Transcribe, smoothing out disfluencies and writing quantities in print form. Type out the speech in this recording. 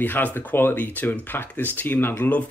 He has the quality to impact this team, and I'd love